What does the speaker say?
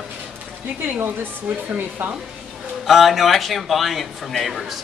You're getting all this wood from your farm? No, actually I'm buying it from neighbors.